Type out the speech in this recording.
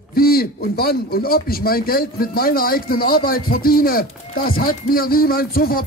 Wie und wann und ob ich mein Geld mit meiner eigenen Arbeit verdiene, das hat mir niemand zu verbieten.